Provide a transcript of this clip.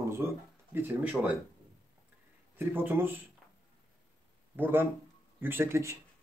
Bitirmiş olayım. Tripodumuz buradan yükseklik.